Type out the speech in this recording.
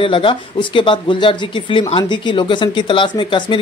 लगा। उसके बाद गुलजार जी की फिल्म आंधी की लोकेशन की तलाश में कश्मीर।